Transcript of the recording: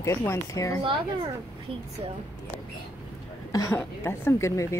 Good ones here. A lot of them are pizza. That's some good movies.